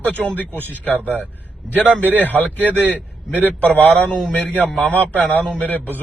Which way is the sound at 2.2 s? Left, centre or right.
Left.